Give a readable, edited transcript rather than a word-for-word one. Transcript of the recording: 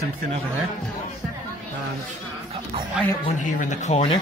Something over there. And got a quiet one here in the corner.